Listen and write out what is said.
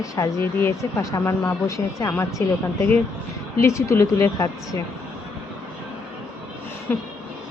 সাজিয়ে দিয়েছে। পাশে আমার মা বসে আছে, আমার ছেলে ওখান থেকে লিচু তুলে তুলে খাচ্ছে।